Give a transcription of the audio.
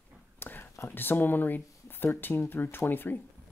Does someone want to read 13 through 23?